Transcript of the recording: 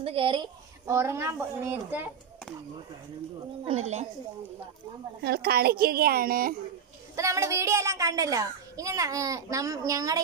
കയറി ഉറങ്ങാൻ നേരത്തെ കണ്ടില്ലേ, ഞങ്ങൾ കളിക്കുകയാണ്. അപ്പൊ നമ്മുടെ വീഡിയോ എല്ലാം കണ്ടല്ലോ. ഇനി ഞങ്ങളുടെ.